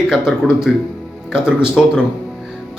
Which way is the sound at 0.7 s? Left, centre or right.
Centre.